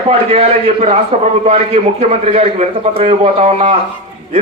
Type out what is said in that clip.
ఏర్పాటు చేయాలని చెప్పి రాష్ట్ర ప్రభుత్వానికి, ముఖ్యమంత్రి గారికి వినతిపత్రం ఇవ్వబోతా ఉన్నా.